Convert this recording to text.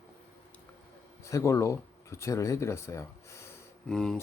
새 걸로 교체를 해드렸어요.